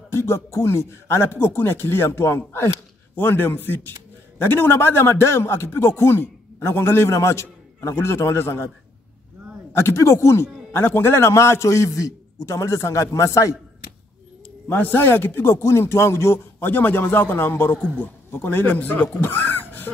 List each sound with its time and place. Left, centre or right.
0.1 s a man's voice: left
3.2 s a sound: left
4.4 s a man's voice: left
9.7 s a man's voice: left
10.7 s a man's voice: left
14.7 s a man's voice: left
16.7 s a sound: left
17.9 s speech: left